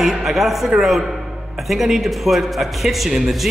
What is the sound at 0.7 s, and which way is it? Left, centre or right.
Speech, centre.